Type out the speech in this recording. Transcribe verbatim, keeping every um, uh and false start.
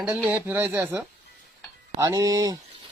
हँडलने हे फिरायचं आहे असं आणि.